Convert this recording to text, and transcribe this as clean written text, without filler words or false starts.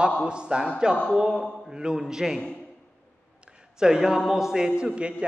Kuv xaav coj puab lug ntseeg. Txawm yog Mauxes txuj kev cai.